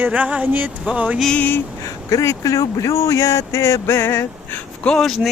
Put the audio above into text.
Рані твоїй крик "люблю я тебе", в кожній.